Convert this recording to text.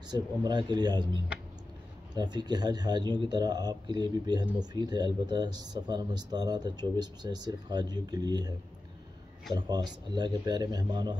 सिर्फ उम्रा के लिए आज़मीन। रफ़ीक हज हाजियों की तरह आपके लिए भी बेहद मुफीद है। अलबत्ता सफ़ा नंबर 17 ता 24 से सिर्फ हाजियों के लिए है। दरख्वास्त। अल्लाह के प्यारे मेहमानों।